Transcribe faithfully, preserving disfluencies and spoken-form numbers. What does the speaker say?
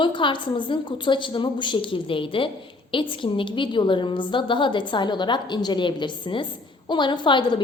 Kartımızın kutu açılımı bu şekildeydi. Etkinlik videolarımızda daha detaylı olarak inceleyebilirsiniz. Umarım faydalı bir